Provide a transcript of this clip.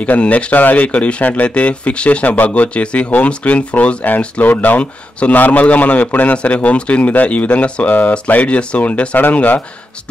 ఇక నెక్స్ట్ అలాగే ఇక్కడ చూసినట్లయితే ఫిక్స్ చేసిన బగ్ వచ్చేసి home screen froze and slow down. So నార్మల్గా మనం ఎప్పుడైనా సరే హోమ్ స్క్రీన్ మీద ఈ విధంగా స్లైడ్ చేస్తూ ఉంటే సడన్గా